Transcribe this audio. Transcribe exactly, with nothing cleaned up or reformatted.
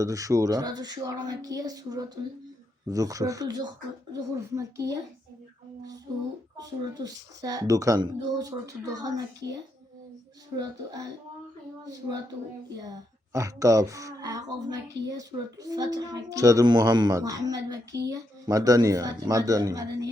শুরা। সূরাতুল শুআরা মাক্কিয়া। সূরাতুল যুখরুফ। সূরাতুল যুখরুফ মাক্কিয়া। সূরাতুল দুখান। সূরাতুল দুখান মাক্কিয়া। সূরাতু আল সূরাতু ইয়া আহকাফ। আহকাফ মাক্কিয়া। সূরাতুল ফাতহ মাক্কিয়া। সূরাতুল মুহাম্মদ। মুহাম্মদ মাক্কিয়া। মাদানিয়া। মাদানী। মাদানিয়া।